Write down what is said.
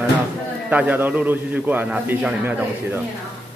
大家都陆陆续续过来拿冰箱里面的东西了。